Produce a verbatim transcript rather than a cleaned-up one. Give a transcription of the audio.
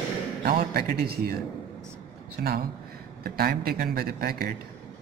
Now our packet is here. So now the time taken by the packet.